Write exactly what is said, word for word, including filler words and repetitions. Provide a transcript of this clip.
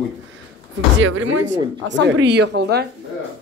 Где? В ремонте? В ремонте, а сам приехал, да? Да.